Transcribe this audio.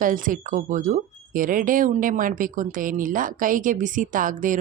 ಕಲಸಿಟ್ಕೋಬೋದು. ಎರಡೇ ಉಂಡೆ ಮಾಡಬೇಕು ಅಂತ ಏನಿಲ್ಲ, ಕೈಗೆ ಬಿಸಿ ತಾಗದೇ.